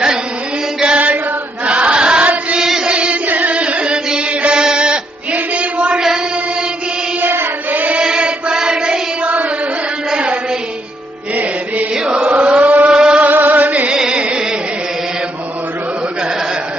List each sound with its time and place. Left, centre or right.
0.9 s chant: right
2.2 s chant: right
2.6 s chant: centre
3.2 s music: right
7.2 s child singing: right
7.9 s music: centre
10.1 s a sound: right
11.9 s mantra: centre
12.2 s chant: right
12.9 s music: centre
13.2 s music: right
13.9 s music: centre